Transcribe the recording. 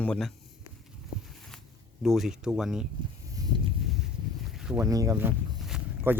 หมดนะ ดูสิทุกวันนี้ ทุกวันนี้กำลัง ก็